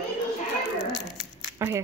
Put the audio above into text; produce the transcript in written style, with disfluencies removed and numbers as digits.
Okay.